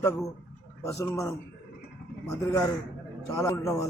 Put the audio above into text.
బస్సును మనం మంత్రి గారు చాలా ఉండడం వల్ల.